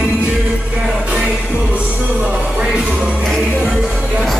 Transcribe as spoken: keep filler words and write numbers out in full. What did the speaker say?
Got a bank full of skrilla, brain full of paper. Got